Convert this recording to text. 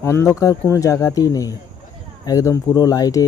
অন্ধকার কোনো জায়গাতেই নেই, একদম পুরো লাইটে।